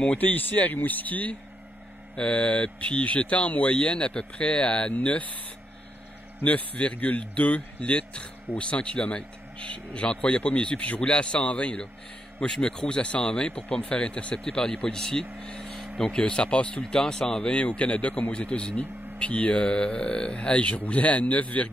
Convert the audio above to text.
Monté ici à Rimouski, puis j'étais en moyenne à peu près à 9,2 litres au 100 km. J'en croyais pas mes yeux, puis je roulais à 120 là. Moi, je me cruise à 120 pour pas me faire intercepter par les policiers. Donc, ça passe tout le temps à 120 au Canada comme aux États-Unis. Puis, je roulais à 9,2.